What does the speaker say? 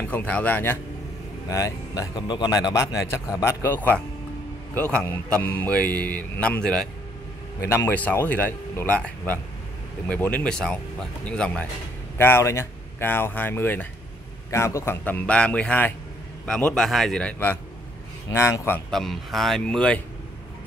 Không tháo ra nhá. Đấy, đây con này nó bát này chắc là bát cỡ khoảng tầm 15 gì đấy, 15 16 gì đấy đổ lại. Vâng, từ 14 đến 16. Vâng, những dòng này cao đây nhá, cao 20 này, cao có khoảng tầm 32, 31 32 gì đấy. Vâng, ngang khoảng tầm 20.